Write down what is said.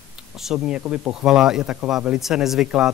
Osobní jakoby pochvala je taková velice nezvyklá.